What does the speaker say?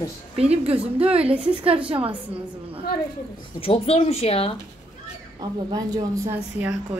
Benim gözümde öyle. Siz karışamazsınız buna. Karışırız. Bu çok zormuş ya. Abla bence onu sen siyah koy.